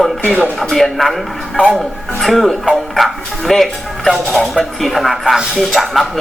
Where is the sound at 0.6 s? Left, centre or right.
Centre.